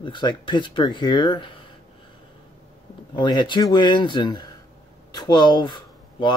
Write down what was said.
Looks like Pittsburgh here only had 2 wins and 12 losses.